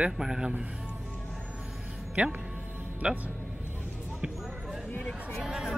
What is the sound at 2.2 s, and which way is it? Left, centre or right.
Speech, right.